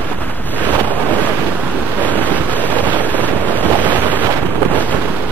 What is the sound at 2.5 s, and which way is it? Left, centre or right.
Vehicle, left.